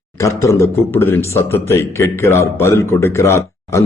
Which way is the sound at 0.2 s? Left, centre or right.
Centre.